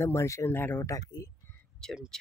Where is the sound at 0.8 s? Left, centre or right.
Left.